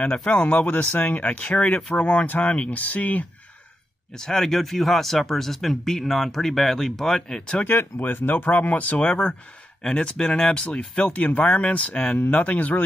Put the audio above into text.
And I fell in love with this thing. I carried it for a long time. You can see it's had a good few hot suppers. It's been beaten on pretty badly, but it took it with no problem whatsoever. And it's been in absolutely filthy environments, and nothing has really